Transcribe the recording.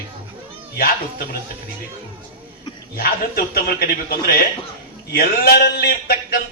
ಯಾರು ಉತ್ತಮರಂತ ಕರಿಬೇಕು? ಯಾರಂತ ಉತ್ತಮರು ಕರಿಬೇಕು ಅಂದ್ರೆ ಎಲ್ಲರಲ್ಲಿ ಇರ್ತಕ್ಕಂಥ.